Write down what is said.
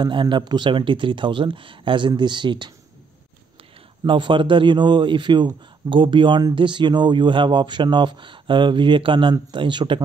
And up to 73,000 as in this sheet. Now further, if you go beyond this, you have option of Vivekanand Institute of